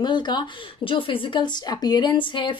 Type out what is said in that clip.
का जो physical appearance है,